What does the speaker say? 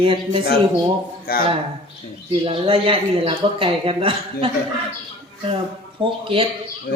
แม่ชี 6 ครับ ค่ะ นี่ล่ะระยะนี้ล่ะบ่ไกลกันนะ เออ 67